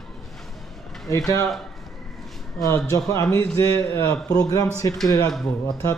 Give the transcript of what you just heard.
এটা যখন আমি যে প্রোগ্রাম সেট করে রাখবো, অর্থাৎ।